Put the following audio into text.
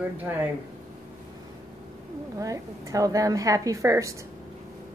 Good time. All right, tell them happy first.